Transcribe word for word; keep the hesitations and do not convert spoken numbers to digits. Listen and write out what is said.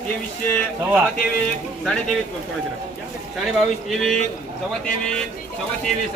तेवीसशे, सव्वा तेवीस, साडे तेवीस, साडे बावीस, तेवीस, सव्वा तेवीस, सव्वा तेवीस.